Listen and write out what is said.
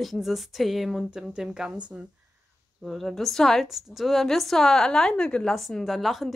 System und dem Ganzen. So, dann wirst du alleine gelassen, dann lachen